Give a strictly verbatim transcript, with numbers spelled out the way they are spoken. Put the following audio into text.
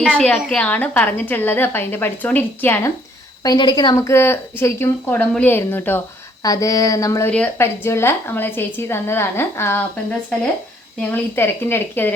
ഒക്കെയാണ് പറഞ്ഞിട്ടുള്ളത്. അപ്പം അതിന്റെ പഠിച്ചുകൊണ്ടിരിക്കുകയാണ്. അപ്പം അതിന്റെ ഇടയ്ക്ക് നമുക്ക് ശരിക്കും കൊടംപുളിയായിരുന്നു കേട്ടോ. അത് നമ്മളൊരു പരിചയമുള്ള നമ്മളെ ചേച്ചി തന്നതാണ്. അപ്പം എന്താ വെച്ചാൽ ഞങ്ങൾ ഈ തിരക്കിന്റെ ഇടയ്ക്ക് അത്.